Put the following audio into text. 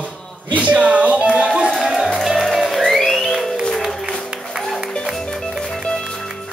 Misha op de akoestische gitaar.